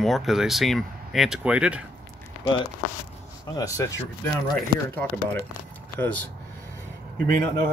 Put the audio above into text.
More because they seem antiquated, but I'm going to set you down right here and talk about it because you may not know.